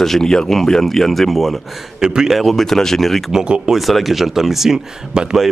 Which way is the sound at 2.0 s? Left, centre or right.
Centre.